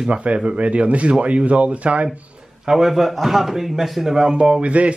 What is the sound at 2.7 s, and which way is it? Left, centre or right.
A man's voice, centre.